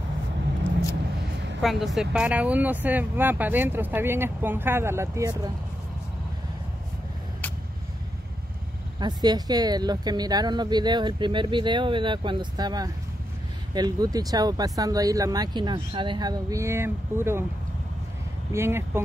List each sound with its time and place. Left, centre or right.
1.6 s speech: centre
9.0 s speech: centre
18.5 s speech: centre